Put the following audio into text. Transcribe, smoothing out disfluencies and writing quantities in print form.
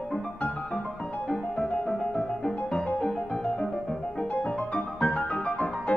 (no speech)